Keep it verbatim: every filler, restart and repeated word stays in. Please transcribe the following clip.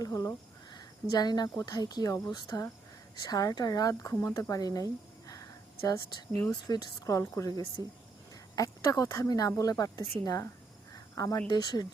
হলো, জানি না কোথায় কি অবস্থা। সারাটা রাত ঘুমাতে পারি নাই, just news feed scroll করে গেছি। একটা কথা আমি না বলে পারতেছি না, আমার দেশের।